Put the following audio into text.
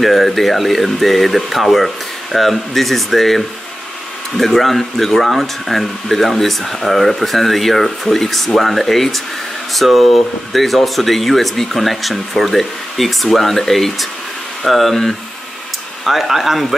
The power. This is the ground, and the ground is represented here for X108. So there is also the USB connection for the X108. I'm